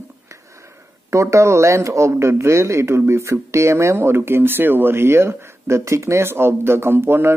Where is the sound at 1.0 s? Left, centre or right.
Right.